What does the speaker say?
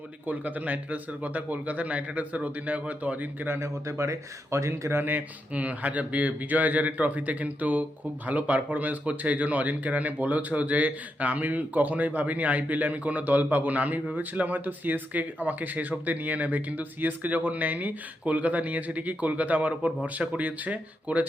বলি কলকাতা নাইট রাইডার্সের কথা। কলকাতা নাইট রাইডার্সের অধিনায়ক হয়তো অজিঙ্ক্য রাহানে হতে পারে। অজিঙ্ক্য রাহানে বিজয় হাজারে ট্রফিতে কিন্তু খুব ভালো পারফরমেন্স করছে। এই জন্য অজিঙ্ক্য রাহানে বলেছেও যে আমি কখনোই ভাবিনি আইপিএলে আমি কোনো দল পাবো না, আমি ভেবেছিলাম হয়তো সিএসকে আমাকে শেষ অবধি নিয়ে নেবে, কিন্তু সিএসকে যখন নেয়নি কলকাতা নিয়েছে ঠিকই, কলকাতা আমার ওপর ভরসা করেছে।